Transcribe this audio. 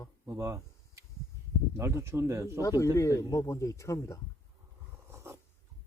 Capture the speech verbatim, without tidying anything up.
뭐 봐. 날도 추운데 쏙 좀 나도 이래 먹어본 적이 처음이다.